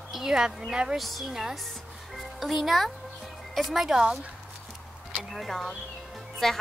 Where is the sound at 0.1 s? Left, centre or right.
Centre.